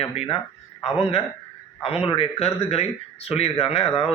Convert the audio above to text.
அப்படின்னா அவங்க அவங்களுடைய கருத்துக்களை சொல்லியிருக்காங்க. அதாவது.